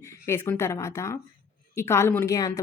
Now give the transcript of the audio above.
వేసుకున్న తర్వాత ఈ కాలు మునిగే అంత.